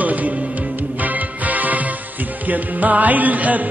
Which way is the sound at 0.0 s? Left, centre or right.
Right.